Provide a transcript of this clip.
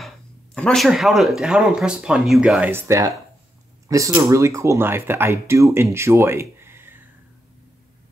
I'm not sure how to impress upon you guys that this is a really cool knife that I do enjoy.